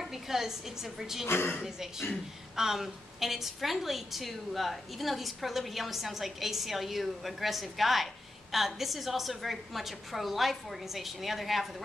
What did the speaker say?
Because it's a Virginia organization. And it's friendly to, even though he's pro-liberty, he almost sounds like ACLU aggressive guy. This is also very much a pro-life organization. The other half of the